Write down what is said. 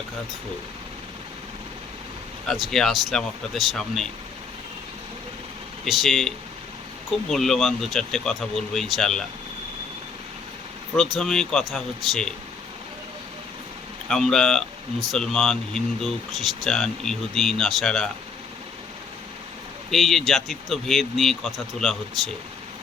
বারাকাতুহু। আজকে আসলাম আপনাদের সামনে, এসে খুব মূল্যবান দু চারটে কথা বলবো ইনশাআল্লাহ। প্রথমে কথা হচ্ছে, আমরা মুসলমান, হিন্দু, খ্রিস্টান, ইহুদি, নাসারা, এই যে জাতিত্ব ভেদ নিয়ে কথা তোলা হচ্ছে।